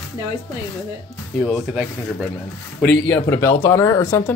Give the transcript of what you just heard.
Now he's playing with it. You look at that gingerbread man. What do you got to put a belt on her or something?